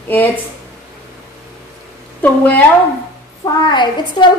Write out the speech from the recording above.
It's 12:05. It's 12.